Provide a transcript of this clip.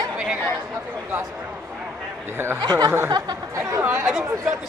Wait, hang on. I'll take my glasses. Yeah. I think we've got the.